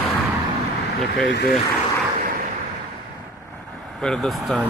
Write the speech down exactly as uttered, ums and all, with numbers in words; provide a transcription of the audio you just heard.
Яка йде передостання.